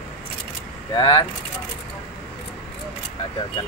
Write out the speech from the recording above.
Dan ada hujan.